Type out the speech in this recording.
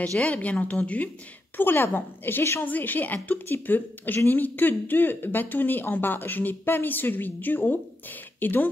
Bien entendu. Pour l'avant, j'ai changé un tout petit peu. Je n'ai mis que deux bâtonnets en bas. Je n'ai pas mis celui du haut. Et donc,